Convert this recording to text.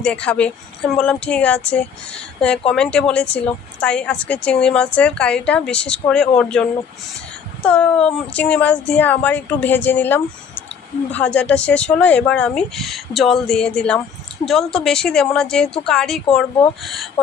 দেখাবে। আমি বললাম ঠিক আছে, কমেন্টে বলেছিল, তাই আজকে চিংড়ি মাছের কারিটা বিশেষ করে ওর জন্য। তো চিংড়ি মাছ দিয়ে আবার একটু ভেজে নিলাম। ভাজাটা শেষ হলো, এবার আমি জল দিয়ে দিলাম। জল তো বেশি দেবো না, যেহেতু কারি করব।